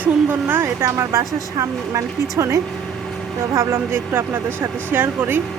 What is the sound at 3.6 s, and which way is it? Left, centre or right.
Speech, right.